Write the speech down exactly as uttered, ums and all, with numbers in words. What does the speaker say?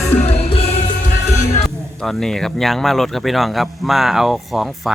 ตอนนี้ครับยางมารถครับพี่น้องครับ มาเอาของฝาก